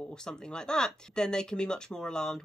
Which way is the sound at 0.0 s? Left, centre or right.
Centre.